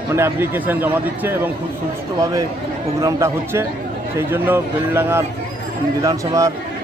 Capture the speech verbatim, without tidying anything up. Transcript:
মানে অ্যাপ্লিকেশন জমা দিচ্ছে এবং খুব সুষ্ঠুভাবে প্রোগ্রামটা হচ্ছে। সেই জন্য বেলডাঙ্গার বিধানসভার।